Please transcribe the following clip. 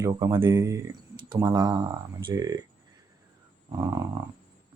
लोकामध्ये तुम्हाला म्हणजे.